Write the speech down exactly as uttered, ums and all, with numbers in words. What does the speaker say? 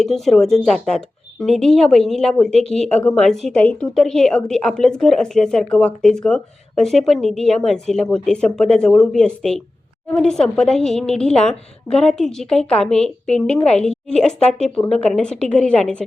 इथून सर्वजण जातात. निधी ह्या बहिणीला बोलते की अगं मानसीताई, तू तर हे अगदी आपलंच घर असल्यासारखं वागतेस गं, असे पण निधी या मानसीला बोलते. संपदा जवळ उभी असते. त्यामध्ये संपदा ही निधीला घरातील जी काही कामे पेंडिंग राहिलेली असतात ते पूर्ण करण्यासाठी घरी जाण्यासाठी.